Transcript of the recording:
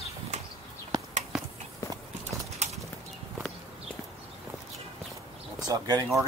What's up, Getting Organized?